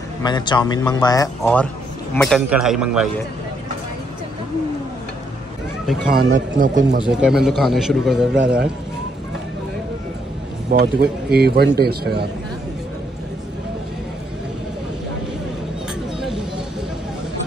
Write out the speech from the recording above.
मैंने चाउमीन मंगवाया है और मटन कढ़ाई मंगवाई है। भाई खाना इतना कोई मज़े का है, मैंने तो खाना शुरू कर दिया है। बहुत ही कोई A1 test है यार।